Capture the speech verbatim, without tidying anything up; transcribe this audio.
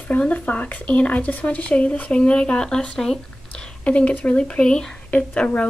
Rowan the Fox, and I just wanted to show you this ring that I got last night. I think it's really pretty. It's a rose.